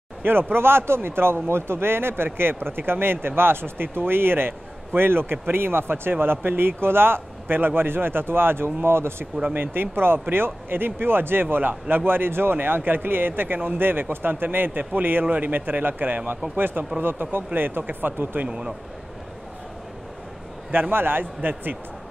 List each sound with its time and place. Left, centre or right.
0.2 s speech: right
9.2 s speech: right
20.9 s speech: right